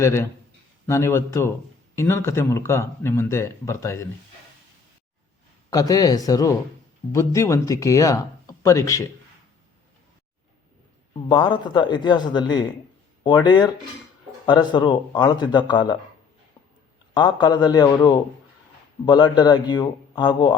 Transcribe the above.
ಗೆಳೆಯರೇ, ನಾನಿವತ್ತು ಇನ್ನೊಂದು ಕತೆ ಮೂಲಕ ನಿಮ್ಮ ಮುಂದೆ ಬರ್ತಾ ಇದ್ದೀನಿ. ಕಥೆಯ ಹೆಸರು ಬುದ್ಧಿವಂತಿಕೆಯ ಪರೀಕ್ಷೆ. ಭಾರತದ ಇತಿಹಾಸದಲ್ಲಿ ಒಡೆಯರ್ ಅರಸರು ಆಳುತ್ತಿದ್ದ ಕಾಲ. ಆ ಕಾಲದಲ್ಲಿ ಅವರು ಬಲಾಢ್ಯರಾಗಿಯೂ ಹಾಗೂ.